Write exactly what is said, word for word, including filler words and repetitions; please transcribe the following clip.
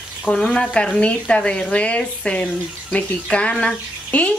Con una carnita de res en mexicana. Y